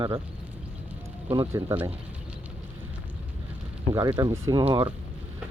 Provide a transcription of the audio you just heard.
কোনো চিন্তা নেই। গাড়িটা মিসিং হওয়ার।